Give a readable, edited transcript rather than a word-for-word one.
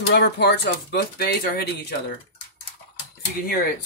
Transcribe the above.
Rubber parts of both bays are hitting each other. If you can hear it, it's